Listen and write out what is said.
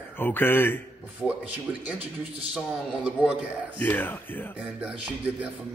Okay. Before she would introduce the song on the broadcast. Yeah, yeah. And she did that for